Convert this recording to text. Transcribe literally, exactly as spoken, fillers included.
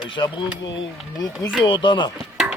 İşte bu, bu, bu kuzu o dana.